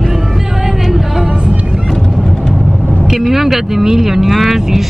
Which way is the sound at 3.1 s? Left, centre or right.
Centre.